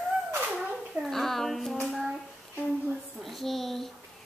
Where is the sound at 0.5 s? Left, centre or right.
Centre.